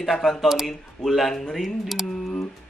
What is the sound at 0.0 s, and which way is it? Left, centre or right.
Speech, centre.